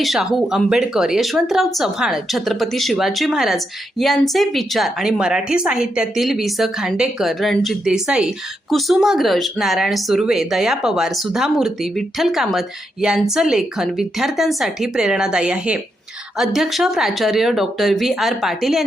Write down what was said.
शाहू, आंबेडकर, यशवंतराव चव्हाण, छत्रपती शिवाजी महाराज यांचे विचार आणि मराठी साहित्यातील वि. स. खांडेकर, रणजित देसाई, कुसुमाग्रज, नारायण सुर्वे, दया पवार, सुधामूर्ती, विठ्ठल कामत यांचं लेखन विद्यार्थ्यांसाठी प्रेरणादायी आहे. अध्यक्ष प्राचार्य doctor VR. Patil.